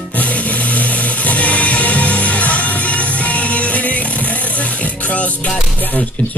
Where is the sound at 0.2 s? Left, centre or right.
Left.